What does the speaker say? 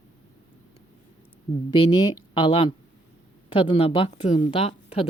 Beni alan. Tadına baktığımda tadı.